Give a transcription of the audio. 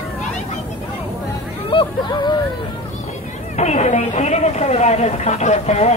Please remain seated until the ride has come to a full.